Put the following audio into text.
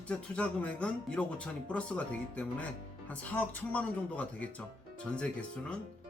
실제 투자 금액은 1억 5천이 플러스가 되기 때문에 한 4억 1천만 원 정도가 되겠죠. 전세 개수는.